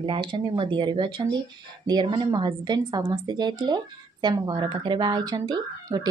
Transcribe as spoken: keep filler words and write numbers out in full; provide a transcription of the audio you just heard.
ପିଲା ଅଛନ୍ତି, ମୋ ଦିଅର ବି ଅଛନ୍ତି, ଦିଅର ମାନେ ମୋ ହଜବେଣ୍ଡ, ସମସ୍ତେ ଯାଇଥିଲେ। ସେ ଆମ ଘର ପାଖରେ ବାହା ହେଇଛନ୍ତି। ଗୋଟିଏ।